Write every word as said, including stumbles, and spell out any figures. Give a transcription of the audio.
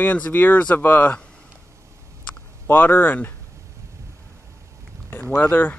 Millions of years of uh, water and and weather.